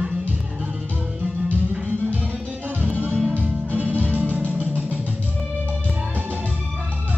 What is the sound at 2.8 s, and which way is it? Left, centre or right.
Music, right.